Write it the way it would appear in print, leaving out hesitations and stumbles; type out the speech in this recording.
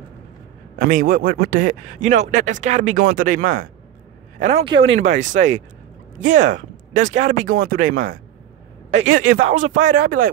I mean, what the heck? You know, that's got to be going through their mind. And I don't care what anybody say. Yeah, that's got to be going through their mind. If I was a fighter, I'd be like,